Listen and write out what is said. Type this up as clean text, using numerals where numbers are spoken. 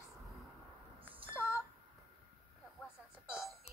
Stop! It wasn't supposed to be.